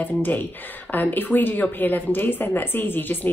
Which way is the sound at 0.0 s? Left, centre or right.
Left.